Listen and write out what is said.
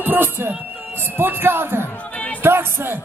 Uprostřed spotkáte, tak se.